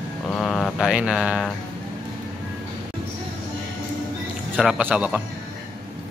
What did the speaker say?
Kain na. Sarap asawa ko.